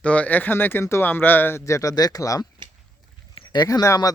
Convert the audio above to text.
তো এখানে কিন্তু আমরা যেটা দেখলাম, এখানে।